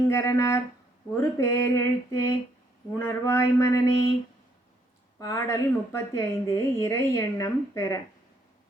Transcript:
ஐங்கரனார் ஒரு பேரெழுத்தே உணர்வாய் மனனே. பாடல் 35. இறை எண்ணம் பெற.